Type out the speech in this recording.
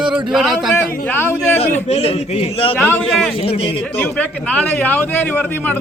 ಯಾವುದೇ ನೀವು ಬೇಕು ನಾಳೆ ಯಾವುದೇ ವರದಿ.